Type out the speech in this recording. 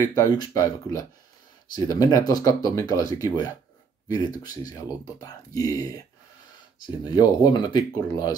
Riittää yksi päivä kyllä siitä. Mennään taas katsomaan, minkälaisia kivoja virityksiä siellä on. Jee. Sinne, joo, huomenna Tikkurillaan.